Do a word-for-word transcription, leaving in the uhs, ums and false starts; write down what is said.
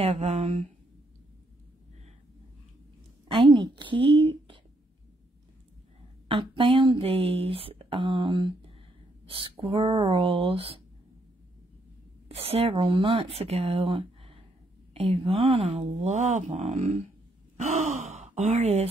Have, um, ain't he cute? I found these um, squirrels several months ago. Ivana love them. R S.